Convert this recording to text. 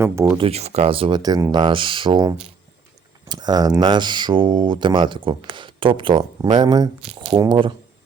Будуть вказувати нашу тематику. Тобто меми, хумор.